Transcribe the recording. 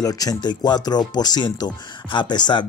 84%. A pesar